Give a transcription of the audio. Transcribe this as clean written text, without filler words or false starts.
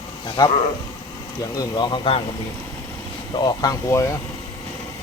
นะครับ เสียงอึ่งร้องข้างๆก็มี จะออกข้างครัวเลยนะ